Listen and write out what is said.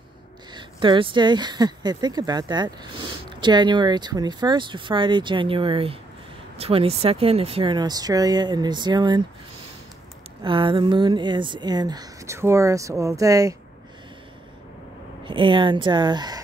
Thursday, I think about that, January 21st, or Friday, January 22nd, if you're in Australia and New Zealand. The moon is in Taurus all day. And